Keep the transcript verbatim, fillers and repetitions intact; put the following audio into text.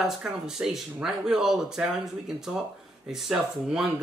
Conversation, right? We're all Italians. We can talk, except for one.